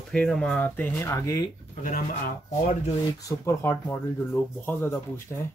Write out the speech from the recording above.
फिर हम आते हैं आगे, अगर हम और जो एक super hot model जो लोग बहुत ज़्यादा पूछते हैं।